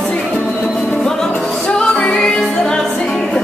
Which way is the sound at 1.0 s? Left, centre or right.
Centre.